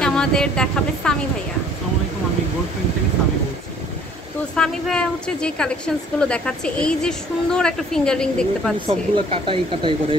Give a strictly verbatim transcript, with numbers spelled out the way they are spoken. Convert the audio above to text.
আমাদের দেখাবে সামি ভাইয়া। আসসালামু আলাইকুম, আমি গোল্ড থেকে সামি বলছি। তো সামি ভাইয়া হচ্ছে যে কালেকশনস গুলো দেখাচ্ছে, এই যে সুন্দর একটা ফিঙ্গার রিং দেখতে পাচ্ছি, সবগুলো কাটাই কাটাই করে।